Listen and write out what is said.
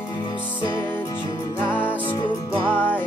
You said your last goodbye.